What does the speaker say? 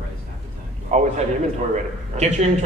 Always have your inventory ready. Right? Get your inventory.